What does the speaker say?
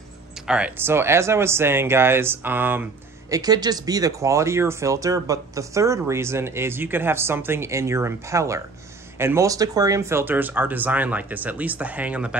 All right, so as I was saying, guys, it could just be the quality of your filter, but the third reason is you could have something in your impeller. And most aquarium filters are designed like this, at least the hang on the back.